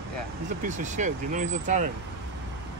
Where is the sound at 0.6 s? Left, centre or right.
Centre.